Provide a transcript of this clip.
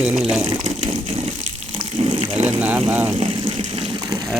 นี่แหละ ไปเล่นน้ำเอา